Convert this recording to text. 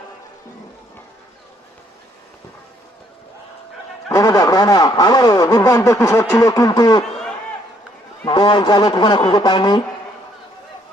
দেখা যাক, রানা আবারও দুর্দান্ত একটি শট ছিল, কিন্তু বল জালে ঠিকানা খুঁজে পায়নি।